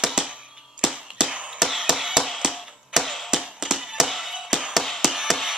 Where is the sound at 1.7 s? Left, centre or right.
Centre.